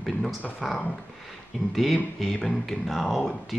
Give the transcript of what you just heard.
Bindungserfahrung, indem eben genau